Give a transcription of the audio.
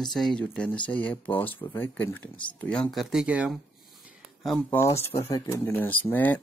है, ये जो टेंस है, ये है past perfect continuous. तो यहाँ करते क्या हम past perfect continuous में।